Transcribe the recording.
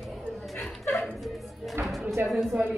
Mucha sensualidad.